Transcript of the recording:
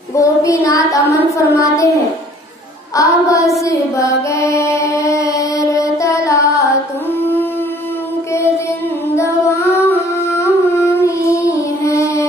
गोपीनाथ अमन फरमाते हैं, अबस बगैर तला तुम के जिंदगानी है।